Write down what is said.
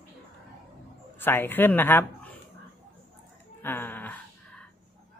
ใสขึ้นนะครับ